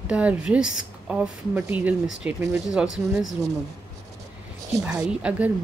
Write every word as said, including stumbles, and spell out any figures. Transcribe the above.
The risk of material misstatement, which is also known as R O M M, कि भाई अगर।